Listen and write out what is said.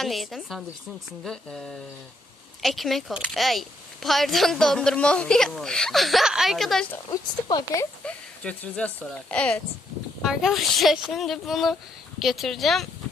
Ben de yedim. Sandviçin içinde Ekmek ol. Ay, pardon, dondurma oluyor. Dondurma var. Arkadaşlar, uçtu paket. Götüreceğiz sonra. Evet. Arkadaşlar, şimdi bunu götüreceğim.